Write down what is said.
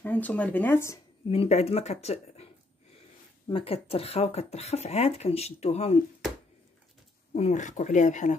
هانتوما البنات من بعد ما كترخى وكترخف عاد كنشدوها ونوركو عليها بحال.